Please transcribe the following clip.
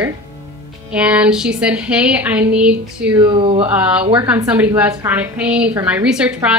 And she said, hey, I need to work on somebody who has chronic pain for my research project.